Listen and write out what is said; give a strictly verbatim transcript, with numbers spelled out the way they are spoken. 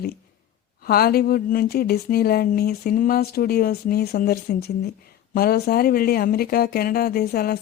Hollywood నుంచి డిస్నీల్యాండ్ని, cinema స్టూడియోస్ని సందర్శించింది. మరోసారి వెళ్ళి అమెరికా, కెనడా దేశాల.